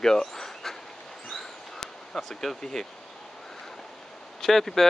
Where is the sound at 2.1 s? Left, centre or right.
Centre.